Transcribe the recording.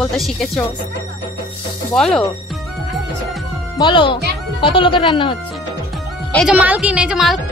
বলতে শিখেছো? বলো বলো, কত লোকের রান্না হচ্ছে? এই যে মালকিন, এই যে মাল।